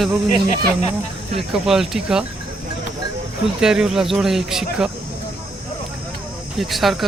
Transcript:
बघून घ्या मित्रांनो, एक कपाळ टीका, फुल तयारीवरला जोड आहे. एक शिक्का, एक सारखा.